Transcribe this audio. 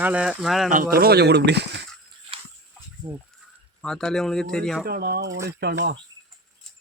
மேலே மேலே நம்ம கொஞ்சம் கூட இப்படி. பார்த்தாலே உங்களுக்கு தெரியும். ஓடிச்சிட்டாடா.